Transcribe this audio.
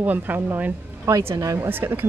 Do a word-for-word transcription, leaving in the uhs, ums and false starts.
One pound nine. I don't know. Let's get the.